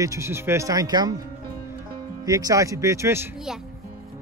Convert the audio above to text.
Beatrice's first time camp. Are you excited, Beatrice? Yeah.